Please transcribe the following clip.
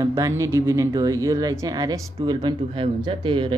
बाँड्ने डिभिडेन्ट हो। यसलाई चाहिँ आरएस 12.25 हुन्छ। त्यही भएर।